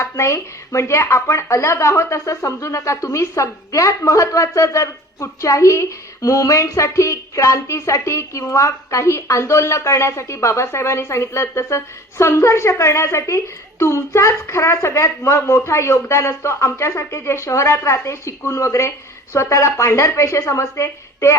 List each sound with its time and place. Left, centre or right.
0.0 s speech: left